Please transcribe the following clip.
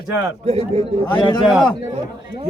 2000।